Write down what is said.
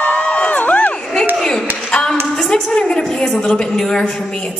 That's great. Thank you. This next one I'm going to play is a little bit newer for me. It's